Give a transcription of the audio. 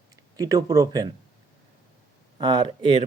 Ketoprofen. আর এর